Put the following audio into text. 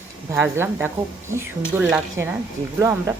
ভাজলাম। দেখো কি সুন্দর লাগছে না, যেগুলো আমরা।